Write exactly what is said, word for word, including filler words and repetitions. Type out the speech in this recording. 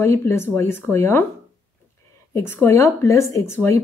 Y plus y square, x square plus xy.